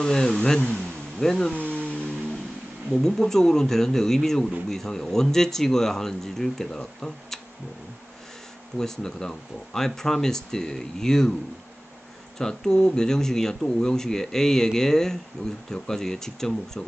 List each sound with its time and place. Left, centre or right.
0.0 s speech: centre
1.5 s a sound: left
2.9 s speech: centre
8.7 s speech: centre
12.4 s speech: centre
15.4 s speech: left
15.7 s speech: centre